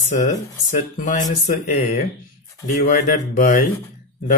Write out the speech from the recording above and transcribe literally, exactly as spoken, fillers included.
Z minus A divided by.